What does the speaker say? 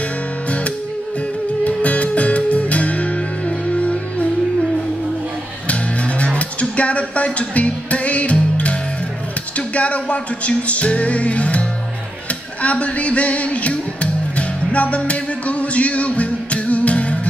Still gotta fight to be paid. Still gotta watch what you say. But I believe in you and all the miracles you will do.